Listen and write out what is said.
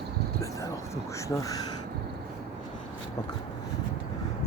Ne tarafta kuşlar? Bakın.